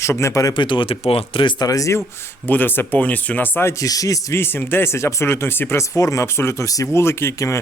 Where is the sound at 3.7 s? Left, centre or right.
Left.